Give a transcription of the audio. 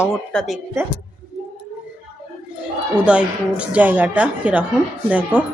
শহরটা দেখতে, উদয়পুর জায়গাটা কীরকম দেখো।